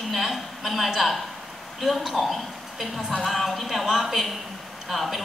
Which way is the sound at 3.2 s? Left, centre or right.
Centre.